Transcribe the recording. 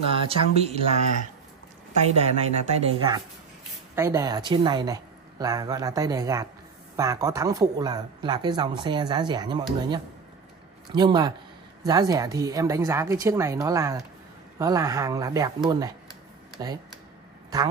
Trang bị là tay đề này là tay đề gạt, tay đề ở trên này này là gọi là tay đề gạt, và có thắng phụ là cái dòng xe giá rẻ nha mọi người nhé. Nhưng mà giá rẻ thì em đánh giá cái chiếc này nó là hàng là đẹp luôn này. Đấy. Thắng.